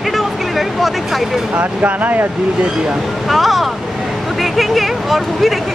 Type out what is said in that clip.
हूँ उसके लिए, मैं भी बहुत एक्साइटेड हूँ। आज गाना या दिल दे दिया। हाँ, तो देखेंगे और वो भी देखेंगे।